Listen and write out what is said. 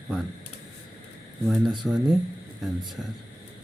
One, minus ওয়ানই answer.